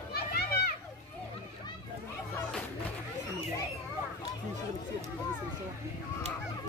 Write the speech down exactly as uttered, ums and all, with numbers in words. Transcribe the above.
في شغل كثير.